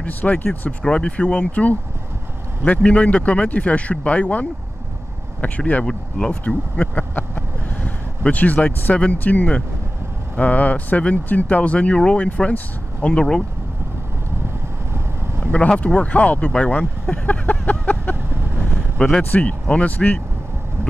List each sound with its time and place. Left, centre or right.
0.0 s speech: left
0.5 s speech: centre
5.9 s speech: centre
6.4 s speech: left
15.4 s a sound: left
15.7 s speech: centre
18.9 s speech: centre